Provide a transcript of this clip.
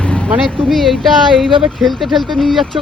মানে তুমি এইটা এইভাবে ঠেলতে ঠেলতে নিয়ে যাচ্ছ।